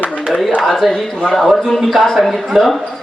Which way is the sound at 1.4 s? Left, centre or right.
Centre.